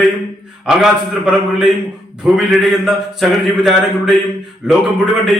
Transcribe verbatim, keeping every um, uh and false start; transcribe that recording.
ആകാശത്തിലെ പറവുകളുടെയും ഭൂമിയിലിഴയുന്ന സകല ജീവജാലങ്ങളുടെയും ലോകം മുഴുവന്റെയും.